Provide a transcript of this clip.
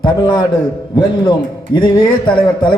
தமிழ்நாடு வெல்லும். இதுவே தலைவர்.